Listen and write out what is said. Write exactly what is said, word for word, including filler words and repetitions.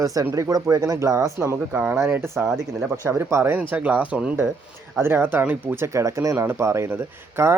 സെൻറ്ററിൽ കൂടെ പോയേക്കുന്ന ഗ്ലാസ് നമുക്ക് കാണാനായിട്ട് സാധിക്കുന്നില്ല. പക്ഷെ അവർ പറയുന്നത് വെച്ചാൽ ഗ്ലാസ് ഉണ്ട്, അതിനകത്താണ് ഈ പൂച്ച കിടക്കുന്നതെന്നാണ് പറയുന്നത്. കാണാൻ.